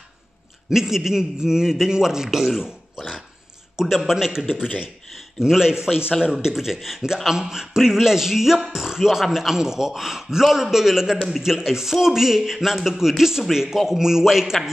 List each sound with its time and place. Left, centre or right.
0.7 s a man's voice: centre
5.4 s speech: centre